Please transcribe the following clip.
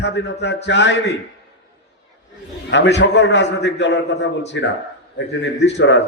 স্বাধীনতা চাইনি। আমি সকল রাজনৈতিক দলের কথা বলছি না, একটি নির্দিষ্ট।